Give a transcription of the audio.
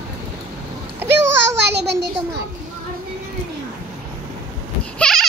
अभी वो वाले बंदे तो मार।